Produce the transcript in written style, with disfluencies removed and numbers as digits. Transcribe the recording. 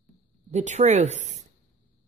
The truth.